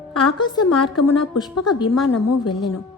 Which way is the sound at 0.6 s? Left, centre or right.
Left.